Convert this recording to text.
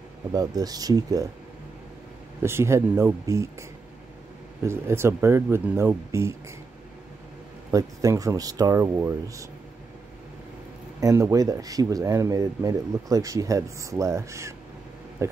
about this Chica. That she had no beak. It's a bird with no beak. Like the thing from Star Wars. And the way that she was animated made it look like she had flesh. Like